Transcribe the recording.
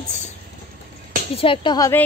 কিছু একটা হবে।